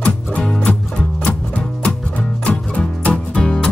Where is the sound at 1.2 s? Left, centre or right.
Left.